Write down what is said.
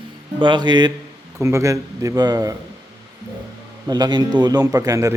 Bakit? Kumbaga, di ba, malaking tulong pagka.